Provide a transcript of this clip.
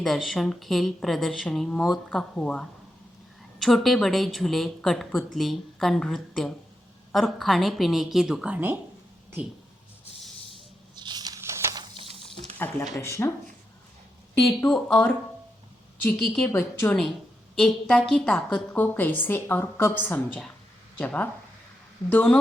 दर्शन, खेल प्रदर्शनी, मौत का कुआं, छोटे बड़े झूले, कठपुतली का नृत्य और खाने पीने की दुकानें थी। अगला प्रश्न, टीटू और चिकी के बच्चों ने एकता की ताकत को कैसे और कब समझा? जवाब, दोनों।